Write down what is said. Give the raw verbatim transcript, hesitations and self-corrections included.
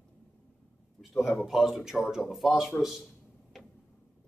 We still have a positive charge on the phosphorus.